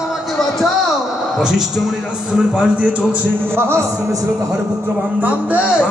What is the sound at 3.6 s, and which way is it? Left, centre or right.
Speech, right.